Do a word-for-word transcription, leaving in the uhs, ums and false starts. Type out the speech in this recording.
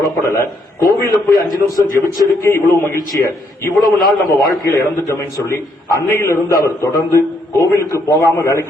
புலப்படல. கோவில்ல போய் அஞ்சு நிமிஷம் ஜெபிச்சதுக்கே இவ்வளவு மகிழ்ச்சிய இவ்வளவு நாள் நம்ம வாழ்க்கையில இழந்துட்டோமேன்னு சொல்லி அன்னையிலிருந்து அவர் தொடர்ந்து கோவிலுக்கு போகாம வேலைக்கு.